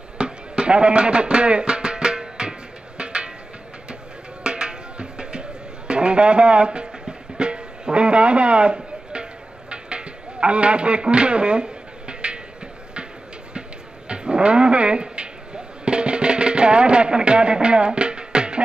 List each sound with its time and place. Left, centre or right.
0.2 s music: right
4.4 s music: right
13.5 s a sound: right